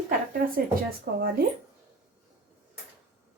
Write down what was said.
కరెక్ట్గా సెట్ చేసుకోవాలి.